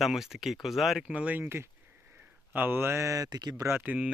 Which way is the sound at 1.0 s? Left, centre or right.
Centre.